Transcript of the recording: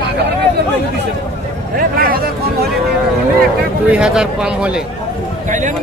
2000 কম হলে।